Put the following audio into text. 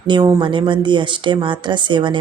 ನೀವು ಮನೆ ಮಂದಿ ಅಷ್ಟೇ ಮಾತ್ರ ಸೇವನೆ.